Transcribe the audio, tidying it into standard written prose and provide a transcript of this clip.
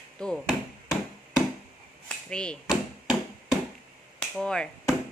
2, 3, 4.